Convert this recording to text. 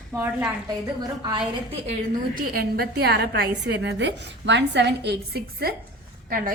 മോഡലാണ് കേട്ടോ ഇത്. വെറും 1786 പ്രൈസ് വരുന്നത്. 1786 കണ്ടോ.